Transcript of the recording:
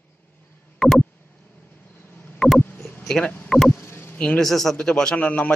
এখানে ইংলিশের সাবজেক্টে বসানোর নাম্বার।